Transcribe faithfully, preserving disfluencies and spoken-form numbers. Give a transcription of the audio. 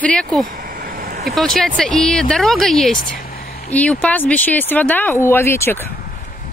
В реку. И получается, и дорога есть, и у пастбища есть вода у овечек.